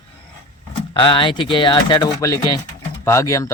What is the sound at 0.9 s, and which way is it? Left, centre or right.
Speech, centre.